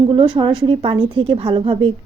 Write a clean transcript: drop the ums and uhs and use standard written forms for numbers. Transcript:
গুলো সরাসরি পানি থেকে ভালোভাবে।